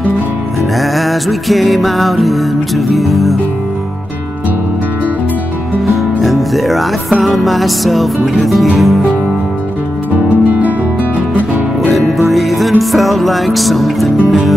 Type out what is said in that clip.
And as we came out into view, and there I found myself with you, when breathing felt like something new.